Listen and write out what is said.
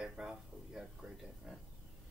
Ralph. Hope you have a great day, man.